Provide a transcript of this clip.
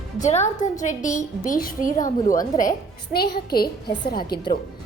Janardhan Reddy, B Sriramulu ಅಂದ್ರೆ ಸ್ನೇಹಕ್ಕೆ ಹೆಸರಾಗಿದ್ರು.